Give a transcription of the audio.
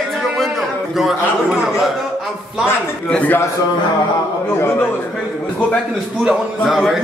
To the window. I'm going out the window. I'm flying. We got some. Yo, window is crazy. Let's go back in the studio. I want to Nah, right.